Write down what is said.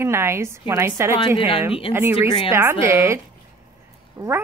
Recognized when I said it to him, and he responded. Right.